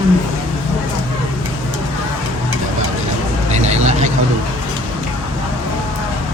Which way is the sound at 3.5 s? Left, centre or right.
Centre.